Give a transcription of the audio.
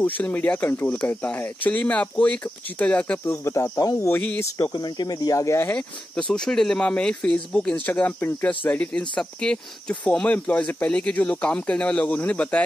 Social media control करता है। चलिए मैं आपको एक चीता जाकर प्रूफ बताता हूँ, वही इस डॉक्यूमेंट्री में दिया गया है। The social dilemma में फेसबुक, इंस्टाग्राम, पिंटरेस्ट, रेडिट, इन सबके जो फॉर्मर एम्प्लॉयज है, पहले के जो लोग काम करने वाले लोग, उन्होंने बताया।